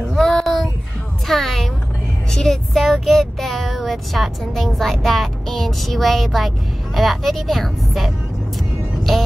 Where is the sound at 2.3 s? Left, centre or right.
Centre.